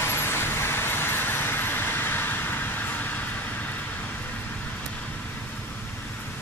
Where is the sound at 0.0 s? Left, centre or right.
Left.